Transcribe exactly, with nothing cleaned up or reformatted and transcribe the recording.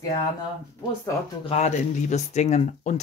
Gerne. Wo ist der Otto gerade in Liebesdingen?